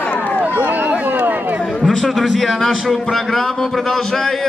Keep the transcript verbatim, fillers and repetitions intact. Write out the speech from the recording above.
Ну что ж, друзья, нашу программу продолжает.